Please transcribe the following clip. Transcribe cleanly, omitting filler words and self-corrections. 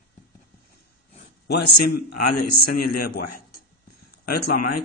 وأقسم على الثانية اللي هي بواحد، هيطلع معاك.